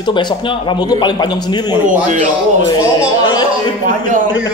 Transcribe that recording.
Itu besoknya rambut lu paling panjang sendiri. Panjang. Songong. Panjang.